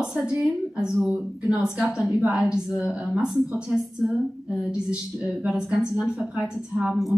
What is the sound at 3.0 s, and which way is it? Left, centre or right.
Speech, centre.